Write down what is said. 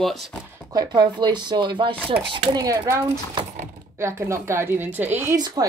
Watts quite powerfully. So if I start spinning it around, I can knock Guardian into it. It is quite